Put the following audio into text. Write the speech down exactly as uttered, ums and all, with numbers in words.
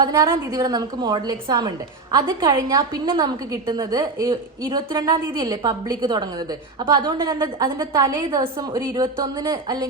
പതിനാറാം തീയതി വരെ നമുക്ക് മോഡൽ എക്സാം ഉണ്ട്. അത് കഴിഞ്ഞാൽ പിന്നെ നമുക്ക് കിട്ടുന്നത് ഈ ഇരുപത്തിരണ്ടാം തീയതി അല്ലേ പബ്ലിക് തുടങ്ങുന്നത്. അപ്പൊ അതുകൊണ്ട് തന്നെ അതിന്റെ തലേ ദിവസം ഒരു ഇരുപത്തൊന്നിന് അല്ലെങ്കിൽ.